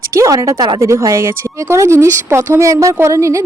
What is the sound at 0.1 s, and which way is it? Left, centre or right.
Speech, right.